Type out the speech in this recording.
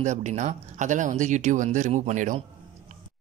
அப்படின்னா அதெல்லாம் வந்து யூடியூப் வந்து ரிமூவ் பண்ணிவிடும்.